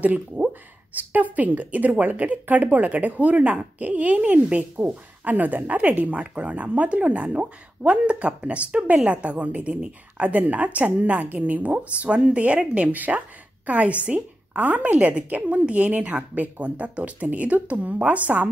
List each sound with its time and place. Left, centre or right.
0.9 s a woman's voice: right